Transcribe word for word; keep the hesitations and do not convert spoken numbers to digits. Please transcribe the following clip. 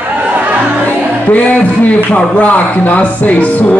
They ask me if I rock and I say so.